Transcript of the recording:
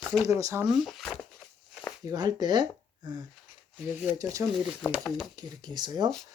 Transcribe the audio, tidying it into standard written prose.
소리대로 3 이거 할 때 여기가 처음에 이렇게 이렇게 이렇게 이렇게 있어요.